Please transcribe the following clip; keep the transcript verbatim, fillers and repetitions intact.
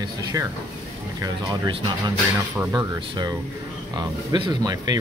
To share, because Audrey's not hungry enough for a burger. So um, this is my favorite.